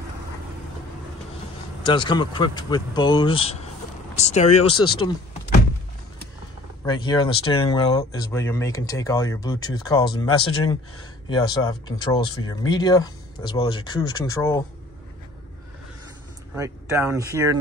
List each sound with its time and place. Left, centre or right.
1.8 s speech: centre
6.8 s speech: centre
11.2 s speech: centre
16.5 s speech: centre